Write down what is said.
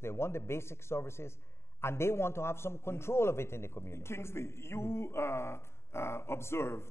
They want the basic services, and they want to have some control of it in the community. Kingsly, you observe